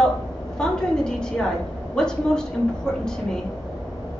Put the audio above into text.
If I'm doing the DTI, what's most important to me?